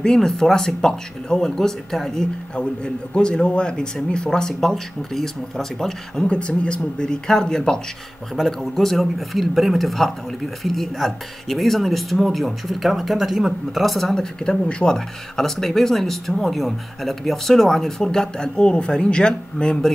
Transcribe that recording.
بين ال thoracic bulge اللي هو الجزء بتاع الايه، أو الجزء اللي هو بنسميه thoracic bulge، ممكن تلاقيه اسمه thoracic bulge أو ممكن تسميه اسمه pericardial bulge، واخد بالك، أو الجزء اللي هو بيبقى فيه ال primitive heart أو اللي بيبقى فيه الايه؟ القلب. يبقى إذا ال stomodeum، شوف الكلام ده هتلاقيه مترصص عندك في الكتاب ومش واضح، خلاص كده. يبقى إذا ال stomodeum قال لك بيفصله عن ال foregut ال oropharyngeal membrane.